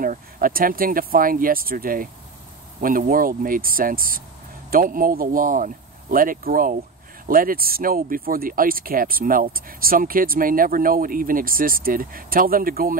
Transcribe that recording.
Attempting to find yesterday when the world made sense. Don't mow the lawn. Let it grow. Let it snow before the ice caps melt. Some kids may never know it even existed. Tell them to go.